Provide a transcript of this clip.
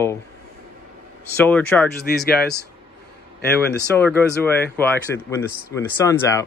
Solar charges these guys, and when the solar goes away, well, actually when the sun's out,